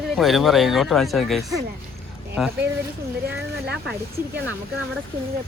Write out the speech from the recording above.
വരുമ്പോ റെയിൻകോട്ട് വാങ്ങിച്ചത് guys. Makeup ചെയ്ത് വലിയ സുന്ദരിയാണെന്നല്ല, പഠിച്ചിരിക്കാം. നമുക്ക് നമ്മുടെ സ്കിന്നിന്.